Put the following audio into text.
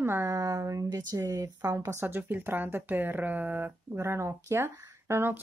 Ma invece fa un passaggio filtrante per Ranocchia. Ranocchia.